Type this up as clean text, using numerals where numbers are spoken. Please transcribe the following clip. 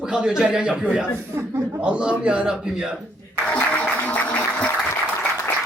Kalıyor, ceryan yapıyor ya. Allah'ım ya Rabbim ya.